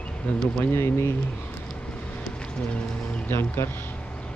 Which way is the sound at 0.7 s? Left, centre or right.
Left.